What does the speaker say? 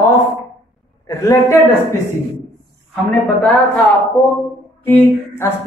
Of related species. हमने बताया था आपको कि।